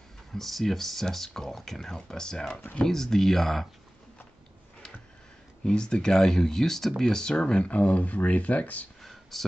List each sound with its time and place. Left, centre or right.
0.3 s speech: centre
5.6 s speech: left
7.6 s speech: left
9.3 s speech: centre